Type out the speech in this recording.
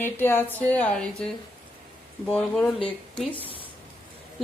মেটে আছে, আর এই যে বড় বড় লেগ পিস।